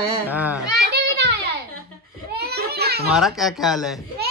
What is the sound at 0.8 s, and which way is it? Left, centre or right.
Children playing, right.